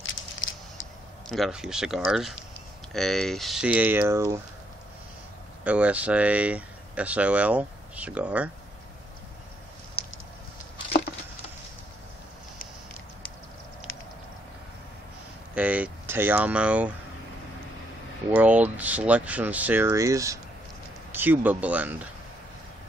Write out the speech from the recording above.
Got a few cigars. A CAO OSA SOL cigar. A Tayamo World Selection Series Cuba Blend.